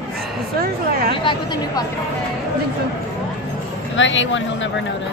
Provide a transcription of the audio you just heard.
Be back with a new bucket, okay? If I ate one, he'll never notice.